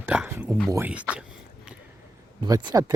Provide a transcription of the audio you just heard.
Та убогість. 20.